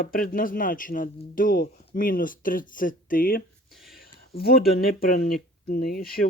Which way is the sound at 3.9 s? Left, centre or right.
Left.